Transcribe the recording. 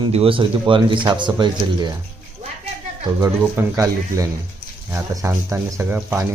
दिवस अगदी पोरांची साफसफाई चालली आहे. तो गडगो पण काल लिपल्याने आता शांताने सगळं पाणी.